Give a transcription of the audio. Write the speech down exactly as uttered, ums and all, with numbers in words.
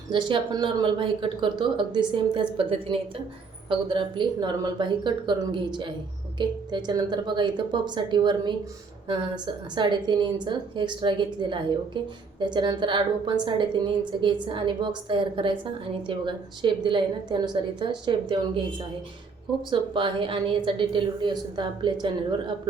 जशी आपण नॉर्मल बाही कट करतो अगदी सेम त्याच पद्धतीने इथं अगोदर आपली नॉर्मल बाही कट करून घ्यायची आहे. ओके, त्याच्यानंतर बघा इथं पफसाठी वर मी स साडेतीन इंच एक्स्ट्रा घेतलेला आहे. ओके, त्याच्यानंतर आडवं पण साडेतीन इंच घ्यायचं आणि बॉक्स तयार करायचा आणि ते बघा शेप दिला आहे ना त्यानुसार इथं शेप देऊन घ्यायचा आहे. खूप सोपं आहे आणि याचा डिटेल व्हिडिओसुद्धा आपल्या चॅनलवर अपलोड.